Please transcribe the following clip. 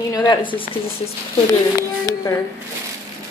You know that this is because this is Puderzucker.